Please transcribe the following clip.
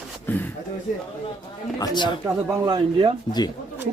আচ্ছা। আরেকটা আছে বাংলা ইন্ডিয়ান। জি। খুব।